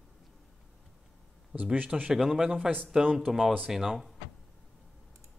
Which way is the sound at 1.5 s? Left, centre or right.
Right.